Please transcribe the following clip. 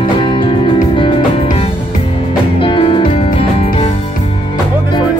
Hold this for me.